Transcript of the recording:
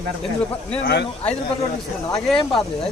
8 రూపాయలు నేను 5 రూపాయలు కూడా తీసుకున్నాను, నాకేం బాధ లేదు.